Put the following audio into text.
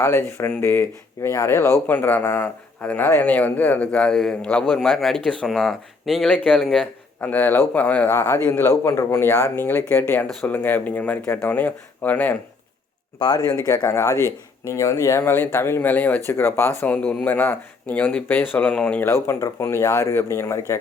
College friend, இவன் யாரையோ love பண்ணுறானா, அதனால் என்னைய வந்து அதுக்கு அது லவ்வர் மாதிரி நடிக்க சொன்னான், நீங்களே கேளுங்க, அந்த லவ் அவன் ஆதி வந்து லவ் பண்ணுற பொண்ணு யார் நீங்களே கேட்டு என்கிட்ட சொல்லுங்கள் அப்படிங்கிற மாதிரி கேட்டோடனே உடனே பாரதி வந்து கேட்காங்க, ஆதி நீங்கள் வந்து என் மேலேயும் தமிழ் மேலேயும் வச்சுருக்கிற பாசம் வந்து உண்மைனா நீங்கள் வந்து இப்போயே சொல்லணும், நீங்கள் லவ் பண்ணுற பொண்ணு யார் அப்படிங்கிற மாதிரி.